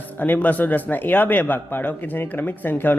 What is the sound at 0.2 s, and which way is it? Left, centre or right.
Speech, left.